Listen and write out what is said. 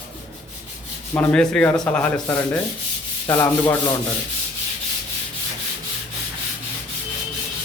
మన మేస్త్రి గారు సలహాలు ఇస్తారండి, చాలా అందుబాటులో ఉంటారు.